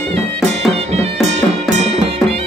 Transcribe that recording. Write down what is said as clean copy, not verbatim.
(no speech)